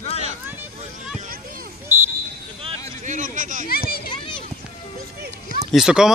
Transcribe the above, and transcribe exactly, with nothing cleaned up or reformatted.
Isto kao